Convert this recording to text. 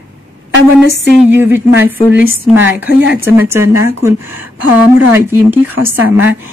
I wanna see you with my foolish smile. เขาอยากจะมาเจอหน้าคุณพร้อมรอยยิ้มที่เขาสามารถ